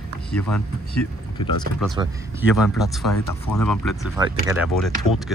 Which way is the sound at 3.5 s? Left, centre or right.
Left.